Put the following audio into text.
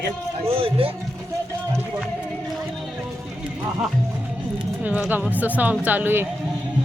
हे बघा, मस्त सॉन्ग चालू आहे.